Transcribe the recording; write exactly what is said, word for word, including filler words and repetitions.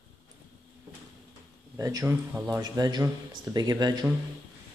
Bedroom, a large bedroom. It's the bigger bedroom.